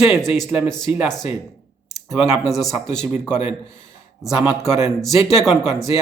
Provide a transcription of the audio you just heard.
যে ইসলামের সিল আছে এবং আপনার যে ছাত্র শিবির করেন, জামাত করেন, যেটা কন যে।